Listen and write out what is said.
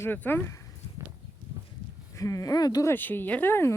Там. А, до речі, я реально.